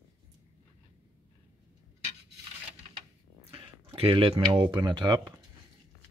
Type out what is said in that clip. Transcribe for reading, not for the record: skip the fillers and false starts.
Okay, let me open it up.